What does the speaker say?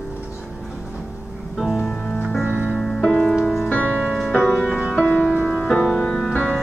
(no speech)